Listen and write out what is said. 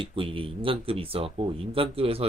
있고 이게 인간급이 있어갖고 인간급에서.